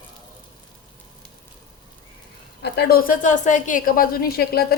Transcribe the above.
आता डोसाचं असं आहे की एका बाजूनी शेकला तरी.